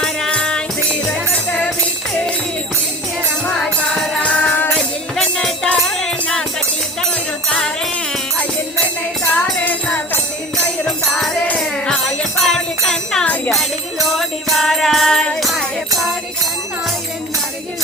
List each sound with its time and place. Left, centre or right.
0.3 s music: centre
3.6 s music: centre
4.2 s music: centre
9.3 s music: left
10.8 s music: centre